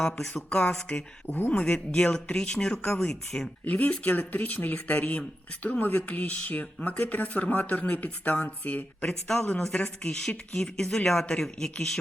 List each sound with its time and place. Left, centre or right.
0.0 s speech: centre
1.3 s speech: left; by 3.5 s centre
3.7 s speech: left
10.1 s speech: centre